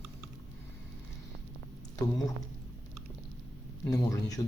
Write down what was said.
Тому не можу нічого.